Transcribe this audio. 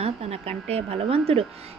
తన కంటే బలవంతుడు.